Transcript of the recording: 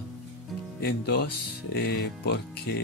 En dos, porque